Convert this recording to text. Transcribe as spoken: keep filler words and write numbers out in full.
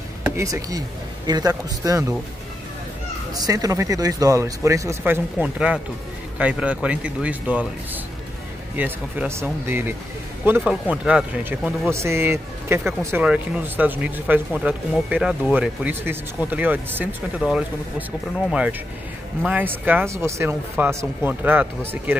Esse aqui, ele tá custando cento e noventa e dois dólares. Porém, se você faz um contrato, cai pra quarenta e dois dólares. E essa é a configuração dele. Quando eu falo contrato, gente, é quando você quer ficar com o celular aqui nos Estados Unidos e faz um contrato com uma operadora. É por isso que esse desconto ali, ó, de cento e cinquenta dólares quando você compra no Walmart. Mas caso você não faça um contrato, você queira